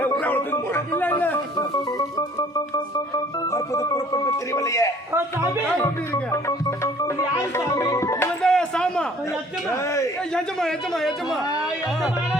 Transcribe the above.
உள்ள அவனை தூக்கி போறேன். இல்ல இல்ல. பார்ப்பது புறப்பட்டு தெரியவில்லையே. சாமி, எப்படி இருக்கு? இது யாரு சாமி? இவன் தான் என் சாமா. எஜமா. ஏய், எஜமா எஜமா எஜமா. எஜமான.